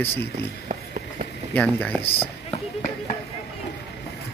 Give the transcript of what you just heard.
City. Yan guys.